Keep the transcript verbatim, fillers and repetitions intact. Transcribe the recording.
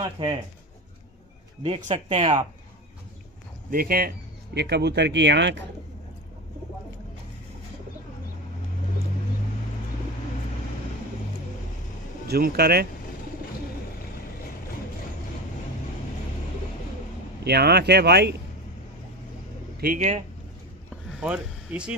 आँख है, देख सकते हैं आप। देखें ये कबूतर की आंख, जूम करें, ये आंख है भाई, ठीक है। और इसी।